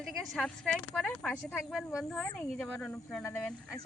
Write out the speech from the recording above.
চ্যানেলটিকে সাবস্ক্রাইব করে পাশে থাকবেন, বন্ধু হবেন, এগিয়ে যাওয়ার অনুপ্রেরণা দেবেন।